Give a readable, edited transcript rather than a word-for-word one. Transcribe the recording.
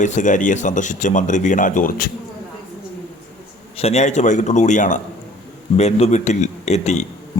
വയസ്സുകാരിയെ സന്ദർശിച്ച് മന്ത്രി വീണ ജോർജ്. ശനിയാഴ്ച വൈകിട്ടോടുകൂടിയാണ് ബന്ധുവീട്ടിൽ എത്തി.